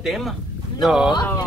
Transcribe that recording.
Tema. No.